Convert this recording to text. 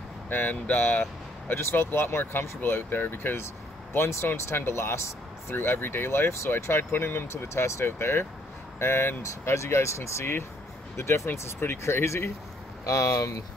And I just felt a lot more comfortable out there because Blundstones tend to last through everyday life. So I tried putting them to the test out there, and as you guys can see, the difference is pretty crazy.